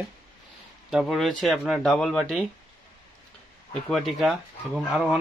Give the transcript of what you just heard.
তারপর রয়েছে আপনার ডাবল বাটি, একুয়াটিকা এবং আরও।